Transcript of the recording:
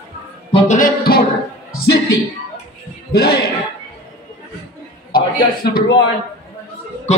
From the left corner, City Blair. Our judge number 1.